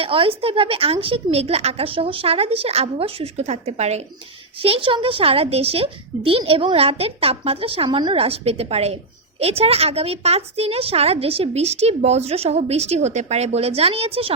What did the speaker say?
অস্থায়ীভাবে আংশিক মেঘলা আকাশসহ সারা দেশের আবহাওয়া শুষ্ক থাকতে পারে। সেই সঙ্গে সারা দেশে দিন এবং রাতের তাপমাত্রা সামান্য হ্রাস পেতে পারে। এছাড়া আগামী 5 দিনে সারা দেশে বৃষ্টি, বজ্রসহ বৃষ্টি হতে পারে বলে জানিয়েছে।